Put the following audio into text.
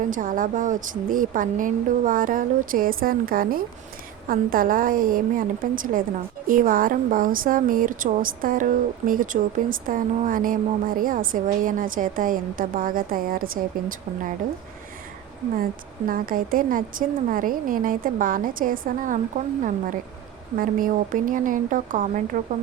చాలా బాగా వచ్చింది. ఈ 12 వారాలు చేశాను కానీ అంతలా ఏమీ అనిపించలేదు నాకు. ఈ వారం బహుశా మీరు చూస్తారు, మీకు చూపిస్తాను అనేమో మరి ఆ శివయ్య నా చేత ఎంత బాగా తయారు చేయించుకున్నాడు. నాకైతే నచ్చింది. మరి నేనైతే బాగానే చేశానని అనుకుంటున్నాను. మరి మీ ఒపీనియన్ ఏంటో కామెంట్ రూపంలో.